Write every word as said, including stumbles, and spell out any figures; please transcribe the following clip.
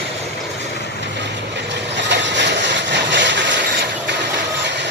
(no speech)